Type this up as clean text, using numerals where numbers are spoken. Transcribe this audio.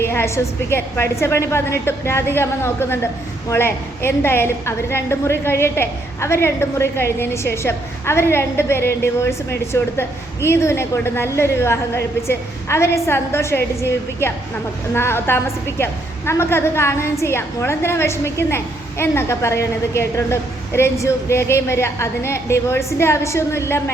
ആശ്വസിപ്പിക്കാൻ പഠിച്ച പണി 18 രാധികാമ്മ നോക്കുന്നുണ്ട്. മോളെ, എന്തായാലും അവർ രണ്ട് മുറി കഴിയട്ടെ. അവർ രണ്ട് മുറി കഴിഞ്ഞതിന് ശേഷം അവർ രണ്ടുപേരെയും ഡിവോഴ്സ് മേടിച്ചു കൊടുത്ത് ഗീതുവിനെ കൊണ്ട് നല്ലൊരു വിവാഹം കഴിപ്പിച്ച് അവരെ സന്തോഷമായിട്ട് ജീവിപ്പിക്കാം, നമുക്ക് താമസിപ്പിക്കാം, നമുക്കത് കാണുകയും ചെയ്യാം. മോളെന്തിനാ വിഷമിക്കുന്നേ എന്നൊക്കെ പറയണത് കേട്ടിട്ടുണ്ട്. രഞ്ജുവും രേഖയും വരിക. അതിന് ഡിവോഴ്സിന്റെ ആവശ്യമൊന്നുമില്ല.